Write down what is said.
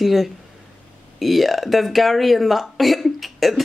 Yeah, there's Gary in that.